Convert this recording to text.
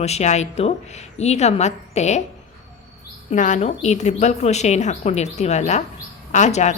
Crochet ಆಯಿತು. ಈಗ ಮತ್ತೆ ನಾನು ಈ ತ್ರಿಬಲ್ ಕ್ರೋಶೆ ಏನು ಹಾಕ್ಕೊಂಡಿರ್ತೀವಲ್ಲ ಆ ಜಾಗ.